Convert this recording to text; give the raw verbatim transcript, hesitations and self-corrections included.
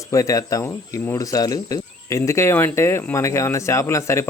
పసుపు అయితే వేస్తాము ఈ మూడు సార్లు. ఎందుకేమంటే మనకి ఏమన్నా చేపలు సరి.